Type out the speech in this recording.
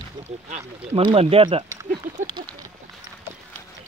มันเหมือนแดดอะ